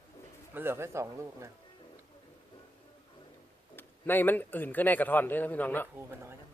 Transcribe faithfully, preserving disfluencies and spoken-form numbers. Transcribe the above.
มันเหลือแค่สองลูกนะ ในมันอื่นคือในกระท่อนเลยนะพี่น้องเนาะ ภูมันน้อยจัง